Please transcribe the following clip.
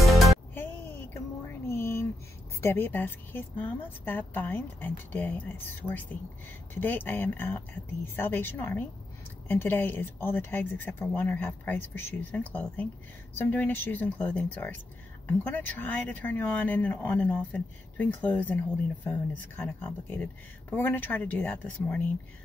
Hey, good morning. It's Debbie at Basket Case Mama's Fab Finds, and today I'm sourcing. Today I am out at the Salvation Army, and today is all the tags except for one are half price for shoes and clothing. So I'm doing a shoes and clothing source. I'm going to try to turn you on and on and off, and doing clothes and holding a phone is kind of complicated, but we're going to try to do that this morning.